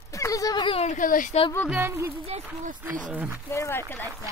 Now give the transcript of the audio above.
Hepinize merhaba arkadaşlar. Bugün gideceğiz PlayStation. Merhaba arkadaşlar.